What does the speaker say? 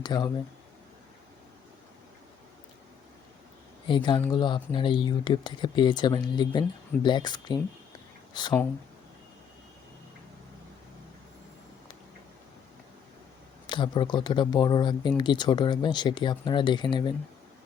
হবে। এই গানগুলো আপনারা ইউটিউব থেকে পেয়ে যাবেন, লিখবেন black screen song. তারপর কতটা বড় রাখবেন কি ছোট রাখবেন সেটি আপনারা দেখে নেবেন।